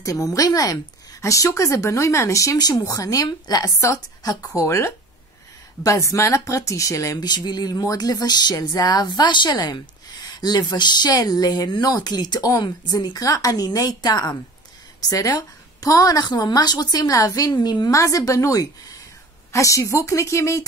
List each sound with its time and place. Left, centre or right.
0.0 s speech: left
1.2 s speech: left
2.6 s speech: left
3.3 s speech: left
4.6 s speech: left
13.2 s speech: left
15.0 s speech: left
17.6 s a woman's voice: left
17.9 s speech: left